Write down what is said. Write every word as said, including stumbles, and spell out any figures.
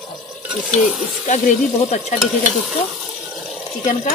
इसे इसका ग्रेवी बहुत अच्छा दिखेगा दोस्तों चिकन का।